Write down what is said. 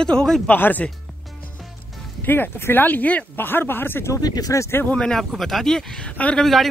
तो हो गई बाहर से, ठीक है। तो फिलहाल ये बाहर बाहर से जो भी डिफरेंस थे वो मैंने आपको बता दिए। अगर कभी गाड़ी